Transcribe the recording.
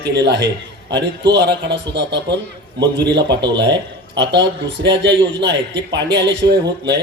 केलेला आहे आणि तो आराखडा सुद्धा आता आपण मंजुरीला पाठवला आहे. आता दुसऱ्या ज्या योजना आहेत ते पाणी आल्याशिवाय होत नाही.